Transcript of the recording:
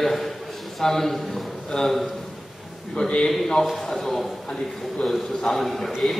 Zusammen übergeben noch, also an die Gruppe zusammen übergeben.